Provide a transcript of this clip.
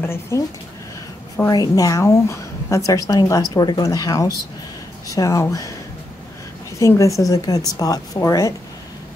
But I think for right now, that's our sliding glass door to go in the house. So I think this is a good spot for it.